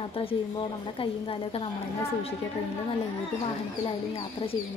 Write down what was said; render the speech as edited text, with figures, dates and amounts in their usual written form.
യാത്ര ചെയ്യുമ്പോൾ നമ്മുടെ കയ്യും കാലൊക്കെ നമ്മൾ തന്നെ സൂക്ഷിക്കുക. ട്രെയിനിൽ നല്ല ഏത് വാഹനത്തിലായാലും യാത്ര ചെയ്യുമ്പോൾ.